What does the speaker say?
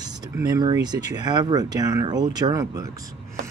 Memories that you have wrote down or old journal books.